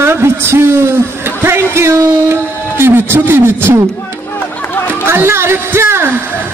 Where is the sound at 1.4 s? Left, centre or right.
Right.